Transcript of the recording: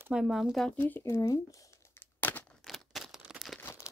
My mom got these earrings.